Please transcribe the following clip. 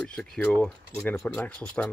It's secure. We're going to put an axle stand.